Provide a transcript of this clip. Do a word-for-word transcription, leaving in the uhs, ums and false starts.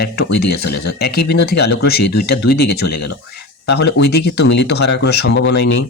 একটা ওই দিকে চলে যাক। একই বিন্দু থেকে আলোকরশ্মি দুইটা দুই দিকে চলে গেল, তাহলে ওই দিকে তো মিলিত হওয়ার কোনো সম্ভাবনাই নেই।